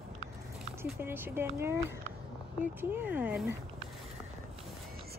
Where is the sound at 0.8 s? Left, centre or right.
Centre.